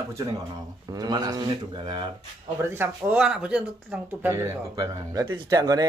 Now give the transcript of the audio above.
Bojo ning kono. Cuman asline Donggalar. Oh, berarti oh, anak bojo teng Tuban. Iya, Tuban, Mas. Berarti cedak nggone.